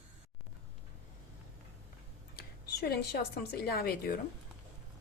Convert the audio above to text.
Şöyle nişastamızı ilave ediyorum.